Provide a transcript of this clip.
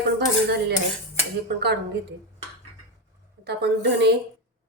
पण भाजून झालेले आहे, हे पण काढून घेते. आता आपण धने.